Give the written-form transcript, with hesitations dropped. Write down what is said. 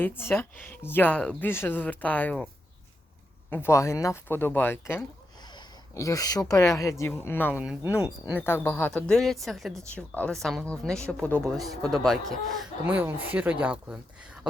Я більше звертаю уваги на вподобайки. Якщо переглядів мало, ну, не так багато дивляться глядачів, але саме головне, що подобалось вподобайки. Тому я вам щиро дякую.